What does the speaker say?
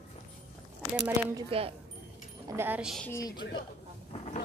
Ada Mariam juga, ada Arsy juga.